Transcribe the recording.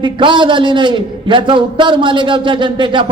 ती का झाली नाही याचं उत्तर मालेगावच्या जनतेच्या.